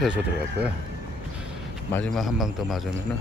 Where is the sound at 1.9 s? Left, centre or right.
Centre.